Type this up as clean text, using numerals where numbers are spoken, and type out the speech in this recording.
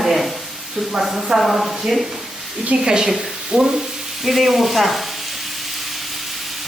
Tutmasını sağlamak için 2 kaşık un, bir de yumurta.